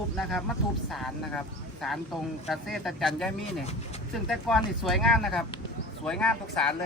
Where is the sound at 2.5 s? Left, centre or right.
Centre.